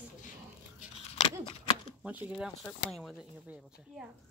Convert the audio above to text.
Once you get out and start playing with it, you'll be able to. Yeah.